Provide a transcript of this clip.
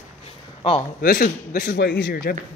Oh, this is way easier, Jeb.